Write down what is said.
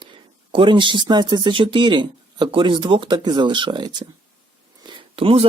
Корінь з 16 – це 4, а корінь з 2 так і залишається. Тому